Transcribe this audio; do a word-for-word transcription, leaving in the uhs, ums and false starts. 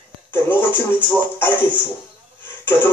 אתם לא רוצים לצבוע, אל תצבעו. כי אתם